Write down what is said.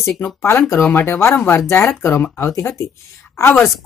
નું પાલન કરવા માટે વારંવાર જાહેરાત કરવામાં આવતી હતી. આ વર્ષ.